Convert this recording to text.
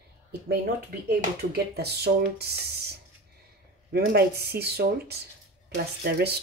It may not be able to get the salts. Remember, it's sea salt plus the rest.